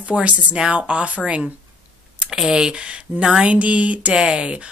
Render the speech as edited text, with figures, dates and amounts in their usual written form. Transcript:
Force is now offering a 90-day